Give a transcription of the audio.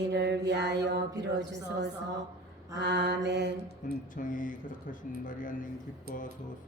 을 위하여 빌어주소서. 아멘. 은총이 가득하신 마리아님 기뻐하소서.